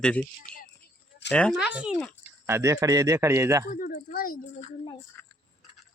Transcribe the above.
તેથી હે આ દેખાડીએ દેખાડીએ જા.